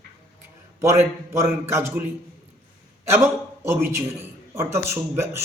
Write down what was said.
পরের পরের কাজগুলি। এবং অবিচুয়ারি, অর্থাৎ শোক।